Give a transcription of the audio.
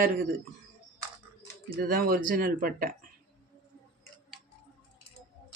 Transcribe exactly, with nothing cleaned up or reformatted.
இருக்குது. இதுதான் ஒரிஜினல் பட்டை.